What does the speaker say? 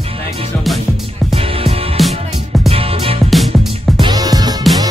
Thank you so much.